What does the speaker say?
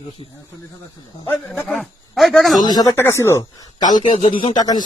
40,000 টাকা ছিল। কালকে যে দুজন টাকা।